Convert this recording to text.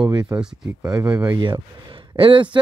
4, 5, 6, 6, 5, 5, 5, yeah. It is.